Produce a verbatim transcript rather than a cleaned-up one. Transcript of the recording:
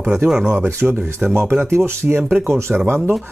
Operativo, la nueva versión del sistema operativo, siempre conservando.